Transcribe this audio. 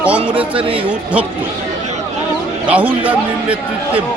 কংগ্রেসের এই ঔদ্ধত্য, রাহুল গান্ধীর নেতৃত্বে।